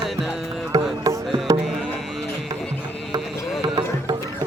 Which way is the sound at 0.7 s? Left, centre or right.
Right.